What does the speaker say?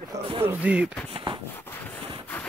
A little deep.